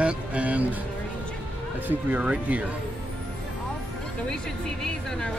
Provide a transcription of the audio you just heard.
And I think we are right here. So we should see these on our way.